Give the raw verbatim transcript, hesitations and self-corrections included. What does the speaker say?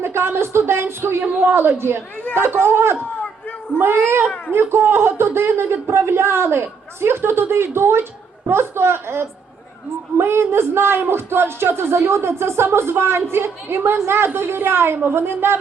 Представниками студентської молоді. Так от, ми нікого туди не відправляли. Всі, хто туди йдуть, просто е, ми не знаємо, хто, що це за люди, це самозванці, і ми не довіряємо. Вони не